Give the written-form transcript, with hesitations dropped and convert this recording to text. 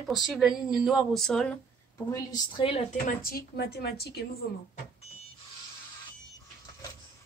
Pour suivre la ligne noire au sol, pour illustrer la thématique mathématiques et mouvement.